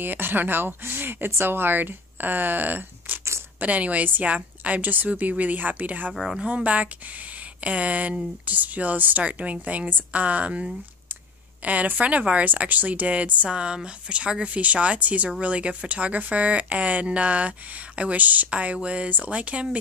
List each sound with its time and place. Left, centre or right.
0.0 s speech: right
6.2 s speech: centre
6.5 s speech: right